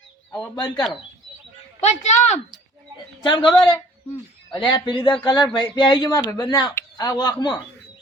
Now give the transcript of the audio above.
હવે બંધ કરો. પણ ચમ? ચમ ખબર હે? અલે આ પેલી દાન કલર ભાઈ પી આવી ગયો મારા ભાઈબંધના આ વોકમાં.